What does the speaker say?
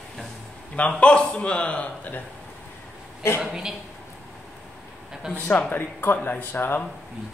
Ni mampus semua. Tak ada. Berapa minit? 8 minit. Isyam tak record lah, Isyam.